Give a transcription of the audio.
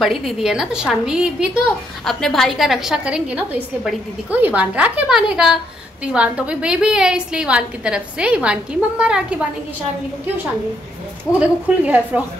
बड़ी दीदी है ना, तो शानवी भी तो अपने भाई का रक्षा करेंगे ना, तो इसलिए बड़ी दीदी को ईवान राखी बांधेगा। तो ईवान तो अभी बेबी है, इसलिए ईवान की तरफ से ईवान की मम्मा राखी बांधेंगी शानवी को। क्यों शानवी? वो देखो खुल गया है फ्रॉक।